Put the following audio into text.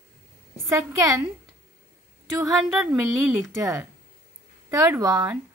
Second, 200 milliliter. Third one,